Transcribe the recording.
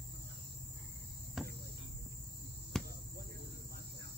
So like,